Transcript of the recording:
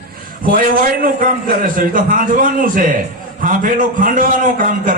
હોય હોય નું કામ કરે છે, એ તો હાંધવાનું છે, હાંભેલો ખાંડવાનું કામ કરે.